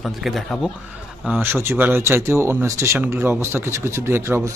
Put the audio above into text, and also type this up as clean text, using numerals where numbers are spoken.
আপনাদেরকে দেখাবো। সচিবালয়ের চাইতেও অন্য স্টেশনগুলোর অবস্থা কিছু কিছু দু একটার অবস্থা।